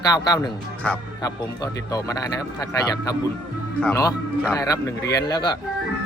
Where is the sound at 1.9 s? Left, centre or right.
Centre.